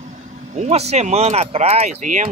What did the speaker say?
Uma semana atrás viemos